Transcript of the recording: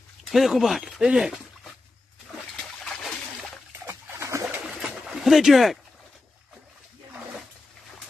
Cadê o combate? Cadê Jack? Cadê Jack?